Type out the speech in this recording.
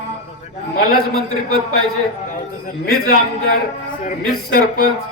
मलाच मंत्रीपद पाहिजे, मीच आमदार, मीच सरपंच.